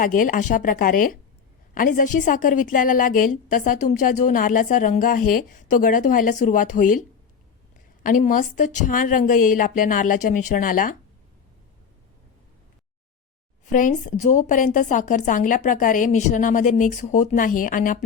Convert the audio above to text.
लागेल अशा प्रकारे. आणि जशी साखर वितळायला लागेल तसा तुमचा जो नारळाचा रंग आहे तो गडद व्हायला सुरुवात होईल आणि मस्त छान रंग येईल आपल्या नारळाच्या मिश्रणाला. फ्रेंड्स, जोपर्यंत साखर चांगल्या प्रकारे मिश्रणामध्ये मिक्स होत नाही आणि आपलं